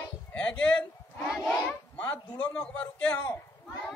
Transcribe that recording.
Again. Ma dulo nok baru ke ho.